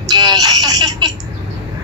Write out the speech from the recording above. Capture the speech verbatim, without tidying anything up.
Nggih.